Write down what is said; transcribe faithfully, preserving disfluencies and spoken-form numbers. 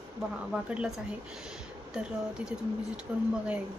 वा वाकडलाच आहे. तर तिथे तुम्ही व्हिजिट करून बघा एकदा.